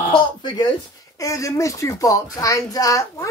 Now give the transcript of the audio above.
Pop figures. It was a mystery box, and why